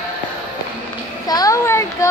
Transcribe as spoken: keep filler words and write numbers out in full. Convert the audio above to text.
So we're